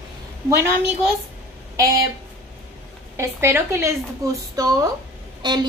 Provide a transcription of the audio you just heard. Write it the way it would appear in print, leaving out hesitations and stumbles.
Bueno, amigos, espero que les gustó el